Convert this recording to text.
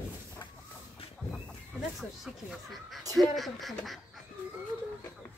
দেখছো, শিখে গেছি।